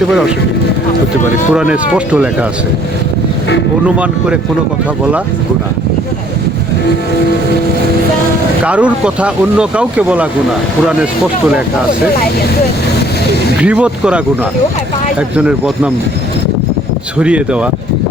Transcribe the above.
পারে, অসঠিক হতে পারে। কোরআনে স্পষ্ট লেখা আছে, অনুমান করে কোনো কথা বলা গুনাহ, কারুর কথা অন্য কাউকে বলা গুনাহ। কোরআনে স্পষ্ট লেখা আছে। গীবত করা গুনাহ, একজনের বদনাম ছড়িয়ে দেওয়া।